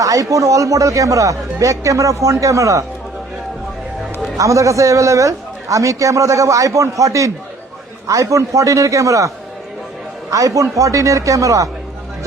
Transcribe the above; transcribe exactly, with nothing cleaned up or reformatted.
iPhone all model camera, back camera, front camera আমাদের কাছে available. আমি ক্যামেরা দেখাবো iPhone fourteen, iPhone ফোরটিনের camera, iPhone ফোরটিনের camera.